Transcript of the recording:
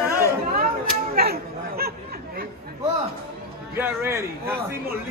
We are ready. Nacimos.